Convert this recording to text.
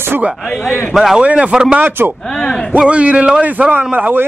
Suga. Madaxweyne Farmaajo wuxuu yidhi labadii sano aan madaxweyne.